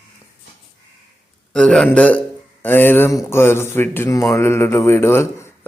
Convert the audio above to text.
2000 square ഫീറ്റിന് മുകളിലുള്ള വീടുകൾ.